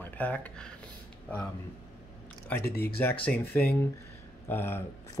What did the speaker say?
My pack. I did the exact same thing.